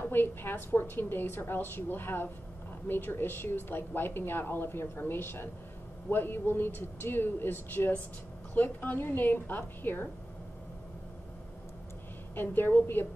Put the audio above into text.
Wait past 14 days or else you will have major issues like wiping out all of your information. What you will need to do is just click on your name up here, and there will be a